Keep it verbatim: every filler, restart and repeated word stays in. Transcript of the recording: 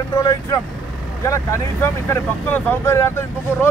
రెండు రోజులు ఇచ్చినాం. ఇలా కనీసం ఇక్కడ భక్తుల సౌకర్యార్థం ఇంకొక రోజు.